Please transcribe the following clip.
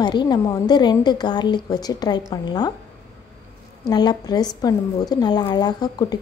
மாதிரி நம்ம வந்து 2 கார்லிக் வச்சு ட்ரை பண்ணலாம். நல்லா ப்ரெஸ் பண்ணும்போது நல்லா அழகாக குட்டி.